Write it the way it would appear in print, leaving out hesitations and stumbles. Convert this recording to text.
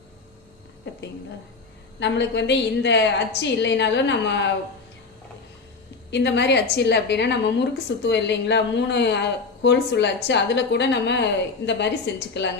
பார்த்தீங்களா, நம்மளுக்கு வந்து இந்த அச்சு இல்லைனாலும் நம்ம இந்த மாதிரி அச்சு இல்லை அப்படின்னா நம்ம முறுக்கு சுற்றுவோம் இல்லைங்களா, 3 ஹோல்ஸ் உள்ள அச்சு, அதில் கூட நம்ம இந்த மாதிரி செஞ்சுக்கலாங்க.